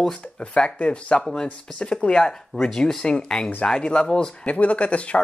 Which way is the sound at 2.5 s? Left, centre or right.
Left.